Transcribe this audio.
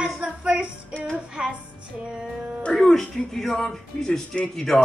The first oof has to. Are you a stinky dog? He's a stinky dog.